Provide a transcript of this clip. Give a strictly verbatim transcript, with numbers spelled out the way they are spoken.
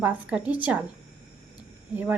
বাঁশকাঠি চাল। এবার।